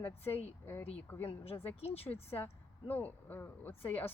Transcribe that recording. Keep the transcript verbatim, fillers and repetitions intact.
На цей рік він вже закінчується. Ну, оцей.